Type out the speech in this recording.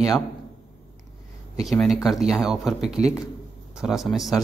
आप देखिए मैंने कर दिया है ऑफ़र पे क्लिक। थोड़ा सा मैं सर्च।